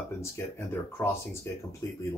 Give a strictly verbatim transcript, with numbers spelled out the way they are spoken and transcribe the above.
Weapons get and their crossings get completely